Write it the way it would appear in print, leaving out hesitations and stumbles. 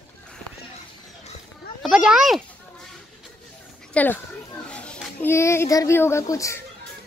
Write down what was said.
अब जाए, चलो ये इधर भी होगा कुछ।